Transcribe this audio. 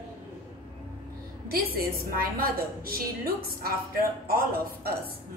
This is my mother. She looks after all of us.